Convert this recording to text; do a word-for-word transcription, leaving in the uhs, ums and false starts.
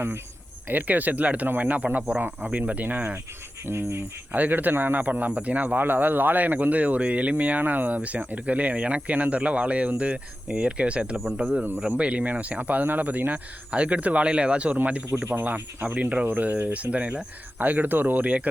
இயற்கை விவசாயத்தில் அடுத்து நம்ம என்ன பண்ண போகிறோம் அப்படின்னு பார்த்தீங்கன்னா, அதுக்கடுத்து நான் என்ன பண்ணலாம் பார்த்தீங்கன்னா, வாழை. அதாவது வாழை எனக்கு வந்து ஒரு எளிமையான விஷயம் இருக்கிறதுலே. எனக்கு என்னன்னு தெரில, வாழையை வந்து இயற்கை விவசாயத்தில் பண்ணுறது ரொம்ப எளிமையான விஷயம். அப்போ அதனால் பார்த்தீங்கன்னா அதுக்கடுத்து வாழையில் ஏதாச்சும் ஒரு மதிப்பு கூட்டு பண்ணலாம் அப்படின்ற ஒரு சிந்தனையில் அதுக்கடுத்து ஒரு ஒரு ஏக்கர்.